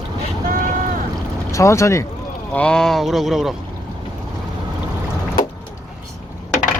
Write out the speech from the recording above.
천천히. 아, 우럭, 우럭, 우럭.